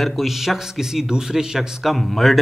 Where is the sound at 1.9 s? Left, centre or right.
Centre.